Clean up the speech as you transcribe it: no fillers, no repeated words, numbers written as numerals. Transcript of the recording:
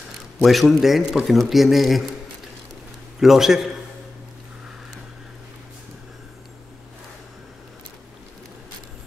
O es un den porque no tiene closet.